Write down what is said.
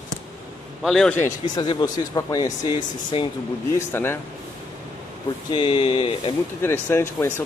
Valeu, gente. Quis trazer vocês para conhecer esse centro budista, né? Porque é muito interessante conhecer o